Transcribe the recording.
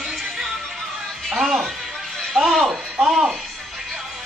Oh! Oh! Oh!